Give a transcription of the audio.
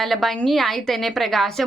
നല്ല ഭംഗിയായി തന്നെ പ്രകാശം.